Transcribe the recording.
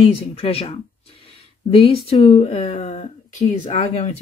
Amazing treasure. These two keys are going to